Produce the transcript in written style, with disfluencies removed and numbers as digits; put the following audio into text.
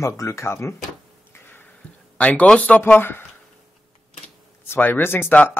Mal Glück haben. Ein Goalstopper. Zwei Rising Star.